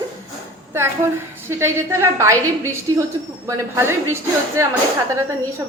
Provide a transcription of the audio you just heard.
তো এখন সেটাই যেতে হবে। আর বাইরে বৃষ্টি হচ্ছে, মানে ভালোই বৃষ্টি হচ্ছে, আমাকে ছাতা টাতা নিয়ে সব।